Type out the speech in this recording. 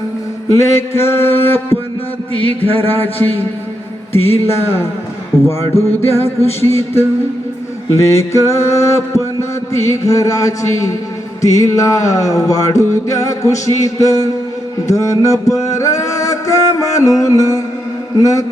लेक पणती घराची, तिला वाढू द्या कुशीत. लेक पणती घराची, तिला वाढू द्या कुशीत. धन परक म्हणून न.